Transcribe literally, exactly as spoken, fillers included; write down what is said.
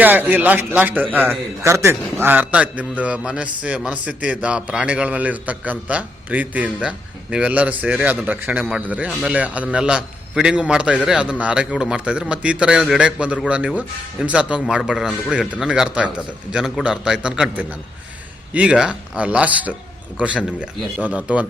ಈ last last ಕರ್ತೀನಿ. ಆ, ಅರ್ಥ ಆಯ್ತು ನಿಮ್ದು ಮನಸ್ಸು ಮನಸ್ಥಿತಿ. ದ ಪ್ರಾಣಿಗಳ ಮೇಲೆ ಇರ್ತಕ್ಕಂಥ ಪ್ರೀತಿಯಿಂದ ನೀವೆಲ್ಲರೂ ಸೇರಿ ಅದನ್ನ ರಕ್ಷಣೆ ಮಾಡಿದ್ರಿ. ಆಮೇಲೆ ಅದನ್ನೆಲ್ಲ ಫೀಡಿಂಗು ಮಾಡ್ತಾ ಇದ್ರಿ, ಅದನ್ನ ಆರೈಕೆ ಕೂಡ ಮಾಡ್ತಾ ಇದ್ರಿ. ಮತ್ತು ಈ ಥರ ಏನಾದ್ರು ಹಿಡಿಯಕ್ಕೆ ಬಂದ್ರು ಕೂಡ ನೀವು ಹಿಂಸಾತ್ಮಕ ಮಾಡಬೇಡ್ರಿ ಅಂತ ಕೂಡ ಹೇಳ್ತೀನಿ. ನನಗೆ ಅರ್ಥ ಆಯ್ತು ಅದು, ಜನಕ್ಕೆ ಕೂಡ ಅರ್ಥ ಆಯ್ತು ಅನ್ಕೊಂತೀನಿ ನಾನು. ಈಗ ಲಾಸ್ಟ್ ಕ್ವಶನ್ ನಿಮಗೆ ಅಥವಾ.